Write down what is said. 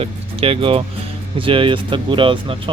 Takiego, gdzie jest ta góra oznaczona.